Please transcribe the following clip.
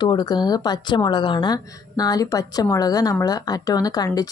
കൊടുക്കുന്നത് പച്ചമുളകാണ്. 4 പച്ചമുളക് നമ്മൾ അറ്റം ഒന്ന് കണ്ടിച്ച്.